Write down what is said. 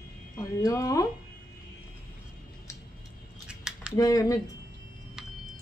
الله جامد.